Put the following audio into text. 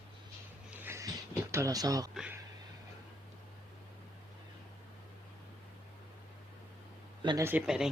โทรศัพท์ มันได้สิไปได้